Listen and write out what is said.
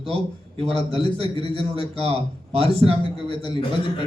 ఇవాళ దళిత గిరిజనుల యొక్క పారిశ్రామికవేత్తలను ఇబ్బంది.